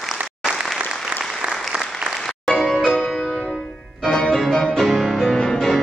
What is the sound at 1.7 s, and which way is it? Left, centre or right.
Applause, centre.